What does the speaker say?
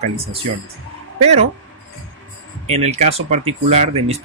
Localizaciones. Pero en el caso particular de mis